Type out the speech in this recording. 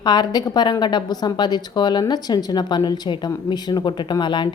ఆర్థిక పరంగా డబ్బు సంపాదించుకోవాలన్నా చిన్న చిన్న పనులు చేయటం, మిషన్ కుట్టడం అలాంటి.